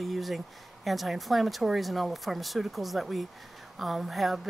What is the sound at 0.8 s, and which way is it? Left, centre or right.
Speech, centre.